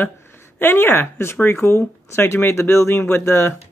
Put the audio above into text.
And yeah, it's pretty cool. It's like to make the building with the